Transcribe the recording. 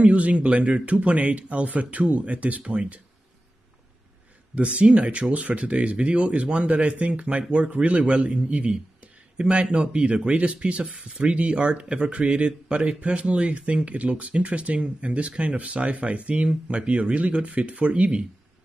I'm using Blender 2.8 Alpha 2 at this point. The scene I chose for today's video is one that I think might work really well in Eevee. It might not be the greatest piece of 3D art ever created, but I personally think it looks interesting and this kind of sci-fi theme might be a really good fit for Eevee.